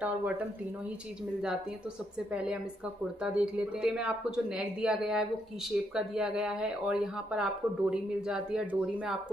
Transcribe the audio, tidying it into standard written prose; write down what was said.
और बॉटम तीनों ही चीज़ मिल जाती हैं। तो सबसे पहले हम इसका कुर्ता देख लेते हैं। कुर्ते में आपको जो नेक दिया गया है वो की शेप का दिया गया है और यहाँ पर आपको डोरी मिल जाती है। डोरी में आपको